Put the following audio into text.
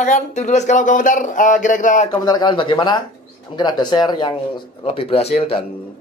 Silakan tulis kolom komentar, kira-kira komentar kalian bagaimana. Mungkin ada share yang lebih berhasil dan.